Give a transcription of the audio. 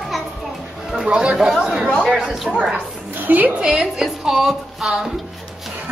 A roller coaster. There's a course. Keaton's is called.